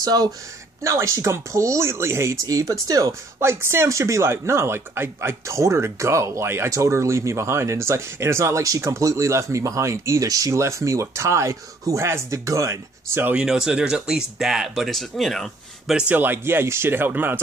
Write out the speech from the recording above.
So, not like she completely hates Eve, but still, like, Sam should be like, no, like, I told her to go. Like, I told her to leave me behind. And it's like, and it's not like she completely left me behind either. She left me with Ty, who has the gun. So, you know, so there's at least that. But it's, you know, but it's still like, yeah, you should have helped him out. It's